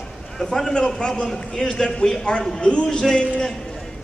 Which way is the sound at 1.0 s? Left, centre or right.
Left.